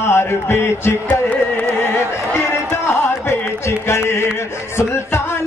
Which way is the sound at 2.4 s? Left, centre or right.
Left.